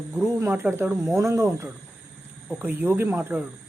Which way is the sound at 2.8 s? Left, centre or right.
Right.